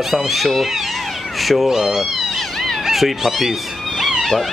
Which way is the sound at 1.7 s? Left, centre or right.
Centre.